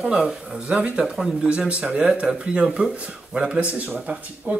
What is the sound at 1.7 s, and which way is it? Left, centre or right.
Speech, right.